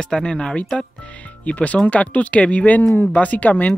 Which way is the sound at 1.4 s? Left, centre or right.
Left.